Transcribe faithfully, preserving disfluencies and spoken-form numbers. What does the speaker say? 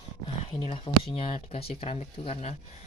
Nah, inilah fungsinya dikasih keramik tuh, karena.